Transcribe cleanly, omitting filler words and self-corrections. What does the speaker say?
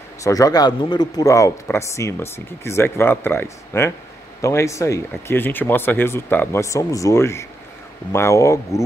Só joga número por alto, para cima, assim, quem quiser que vá atrás, né? Então é isso aí. Aqui a gente mostra resultado. Nós somos hoje o maior grupo.